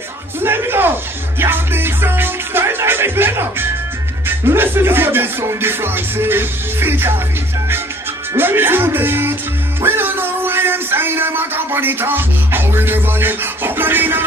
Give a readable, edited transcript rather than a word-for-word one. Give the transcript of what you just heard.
Let me go. Yeah, big sound. Dynamic, Lego. Listen to this. Sound the France. Feature. Let me do this. We don't know why them say them a top on the top. Oh, we never yet. Up.